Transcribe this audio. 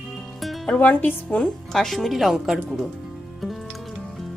আর 1 teaspoon Kashmiri লঙ্কার গুঁড়ো।